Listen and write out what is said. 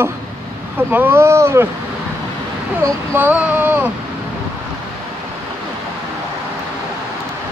Ama. Ama.